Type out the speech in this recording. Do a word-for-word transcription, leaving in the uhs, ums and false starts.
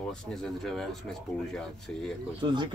Vlastně se Dřevem jsme spolužáci. Jako Co jsi říkal?